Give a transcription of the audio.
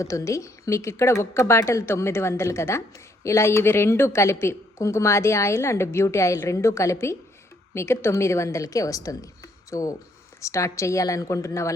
అవుతుంది. మీకు ఇక్కడ ఒక్క బాటిల్ 900 కదా. ఇలా ఇవి రెండు కలిపి Kumkumadi oil and beauty oil రెండు కలిపి మీకు 900కే వస్తుంది. సో స్టార్ట్ చేయాలనుకుంటున్న వాళ్ళు.